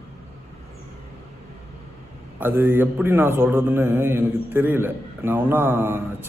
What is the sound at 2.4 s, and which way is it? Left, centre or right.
Speech, centre.